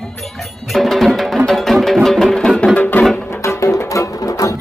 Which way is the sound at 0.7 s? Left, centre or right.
Centre.